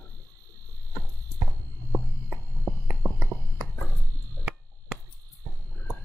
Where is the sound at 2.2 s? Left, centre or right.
Right.